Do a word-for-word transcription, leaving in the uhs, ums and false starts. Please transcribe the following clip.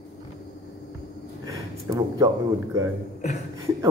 Sẽ bụng trộm mới buồn cười.